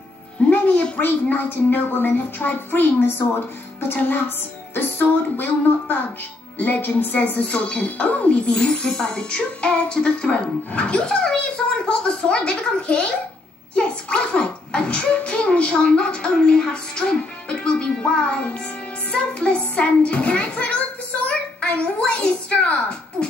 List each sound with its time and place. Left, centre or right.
0.4 s music: left
0.9 s a woman's voice: left
4.7 s music: left
6.6 s a woman's voice: left